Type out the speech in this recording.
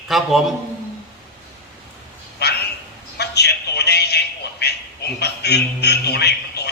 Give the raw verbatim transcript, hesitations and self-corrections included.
ครับผม มันมันเขียนตัวใหญ่แหงโหดไหมผมบัดตื่นตื่นตัวเลขมันตัว